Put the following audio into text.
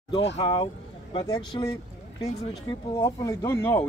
Dachau, but actually things which people often don't know.